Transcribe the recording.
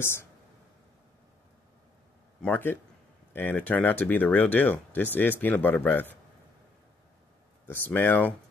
Market, and it turned out to be the real deal. This is peanut butter breath. The smell,